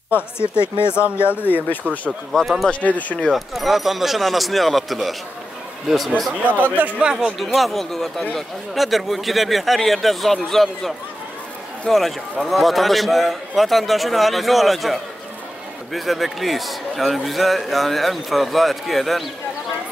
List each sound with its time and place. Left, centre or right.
0.1 s speech: left
1.0 s speech: right
1.4 s speech: left
2.4 s a man's voice: centre
2.7 s speech: left
3.3 s a man's voice: centre
6.7 s a man's voice: right
7.0 s speech: centre
7.3 s a man's voice: centre
8.2 s speech: centre
8.7 s a man's voice: centre
11.9 s a man's voice: centre